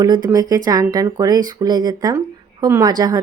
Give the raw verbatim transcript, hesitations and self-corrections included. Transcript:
হলুদ মেখে চান টান করে স্কুলে যেতাম, খুব মজা হতো।